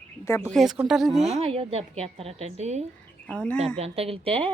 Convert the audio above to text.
దెబ్బకి వేసుకుంటారు ఇది? అయ్యో, దెబ్బకేస్తారటండి. అవునా? దెబ్బ ఎంత తగిలితే.